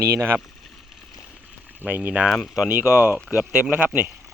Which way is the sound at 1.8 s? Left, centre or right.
Right.